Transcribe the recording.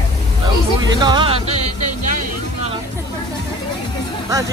Lawv ua movie no, dej nyab no los.